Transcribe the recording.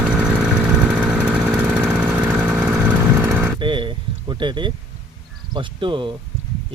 అంటే కొట్టేది ఫస్ట్.